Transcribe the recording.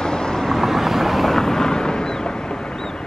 (no speech)